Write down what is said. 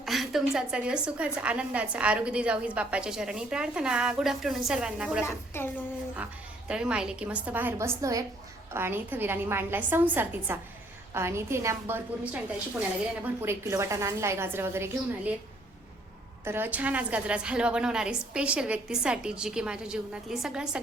तुमचा आजचा दिवस सुखाचा, आनंदाचा, आरोग्य जाऊ हीच बाप्पाच्या चरणी प्रार्थना. गुड आफ्टरनून सर्वांना. Good afternoon. हां, तर मी मायले की मस्त बाहेर बसलोय आणि इथं वीरानी मांडलाय संसार तिचा. आणि इथे ना भरपूर, मी त्या दिवशी पुण्याला गेले ना, भरपूर 1 किलो वाटाणा आणलाय, गाजरं वगैरे घेऊन आले. तर छान आज गाजराचा हलवा बनवणार आहे स्पेशल व्यक्तीसाठी, जी की माझ्या जीवनातली सगळ्यात.